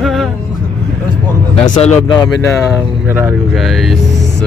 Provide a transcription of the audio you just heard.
Nasa loob na kami ng Meralco, guys.